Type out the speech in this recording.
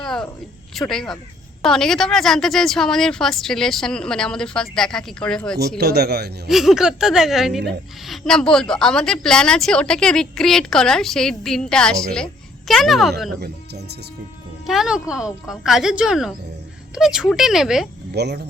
ছোটই হবে। তো অনেকে তোমরা জানতে চাইছো আমাদের ফার্স্ট রিলেশন, মানে আমাদের ফার্স্ট দেখা কি করে হয়েছিল। কোথাও দেখা হয়নি আমার। কোথাও দেখা হয়নি না? না, বলবো, আমাদের প্ল্যান আছে ওটাকে রিক্রিয়েট করার সেই দিনটা আসলে। কেন হবে না? হবে না, চান্সেস খুব কম। কেন কম কম? কাজের জন্য? হ্যাঁ। তুমি ছুটি নেবে। বলাটা।